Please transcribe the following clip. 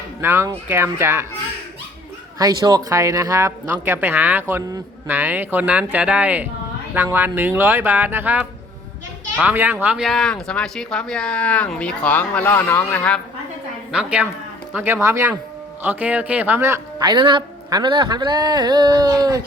น้องแกมจะ ให้โชคใครนะครับ น้องแกมไปหาคนไหนคนนั้นจะได้ รางวัล100 บาทนะครับ พร้อมยังพร้อมยังสมาชิกพร้อมยังมีของมาล่อน้องนะครับ น้องแกมน้องแกมพร้อมยังโอเคโอเคพร้อมแล้วไปแล้วนะครับหันไปเลยหันไปเลยเฮ้ย